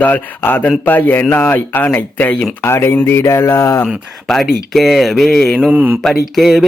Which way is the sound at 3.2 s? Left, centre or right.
Left.